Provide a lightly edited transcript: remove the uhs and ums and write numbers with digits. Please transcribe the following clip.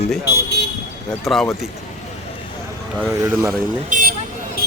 ఉంది. నేత్రావతి 7:30 అయింది.